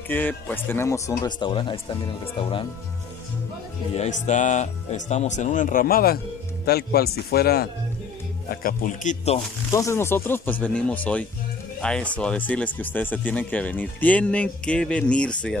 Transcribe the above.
Que pues tenemos un restaurante, ahí está, miren el restaurante. Y ahí está, estamos en una enramada, tal cual si fuera Acapulquito. Entonces nosotros pues venimos hoy a eso, a decirles que ustedes se tienen que venir, tienen que venirse.